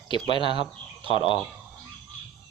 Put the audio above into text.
เก็บไว้นะครับ ถอดออก